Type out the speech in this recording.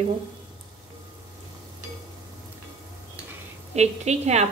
हो। एक ट्रिक है।